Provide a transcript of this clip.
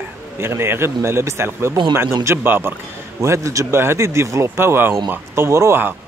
يعني غير الملابس تاع القبائل. Bon، هما عندهم جبه برك، وهاد الجبة هذه développاوها هما، طوروها.